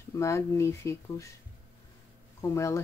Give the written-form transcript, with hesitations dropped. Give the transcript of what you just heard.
Magníficos. Como ela.